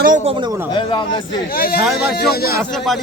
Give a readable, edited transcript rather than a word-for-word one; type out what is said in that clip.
কম নেবো না, 2250 আছে।